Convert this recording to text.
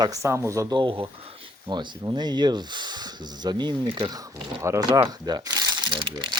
Так само задовго. Ось, і вони є в замінниках, в гаражах, де. Добре.